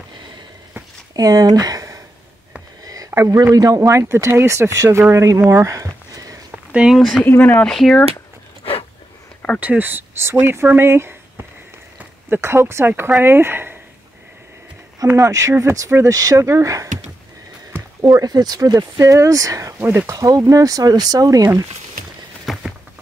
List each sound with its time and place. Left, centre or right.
1.1 s speech: right
2.8 s a sound: right
3.5 s speech: right
5.5 s a sound: right
6.7 s speech: centre
7.2 s speech: left
7.6 s speech: centre
9.6 s speech: right
15.1 s speech: right
18.1 s speech: right
18.8 s speech: right
22.5 s a sound: centre